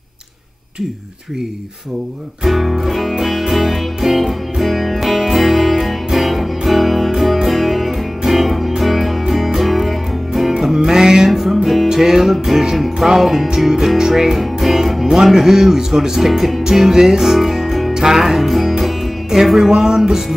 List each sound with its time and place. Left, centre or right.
2.4 s music: centre
10.7 s music: centre
11.2 s music: centre
13.6 s speech: centre
14.4 s music: centre
15.3 s speech: centre
16.3 s music: centre
16.6 s music: centre
17.2 s music: centre
18.3 s music: centre